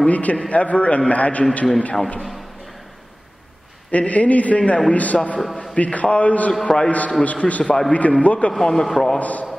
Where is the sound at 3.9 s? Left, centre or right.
Left.